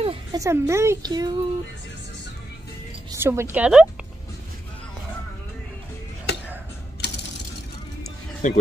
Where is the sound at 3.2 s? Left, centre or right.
Centre.